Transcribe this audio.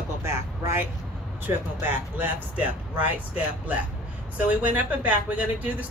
Triple back right, triple back left, step right, step left. So we went up and back. We're going to do the